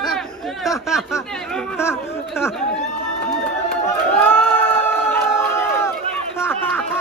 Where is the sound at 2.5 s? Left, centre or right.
Centre.